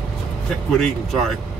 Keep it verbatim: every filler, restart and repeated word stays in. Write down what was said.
Can't quit eating, sorry.